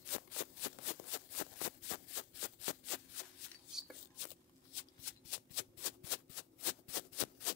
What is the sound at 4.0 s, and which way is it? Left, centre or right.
Shuffling cards, left.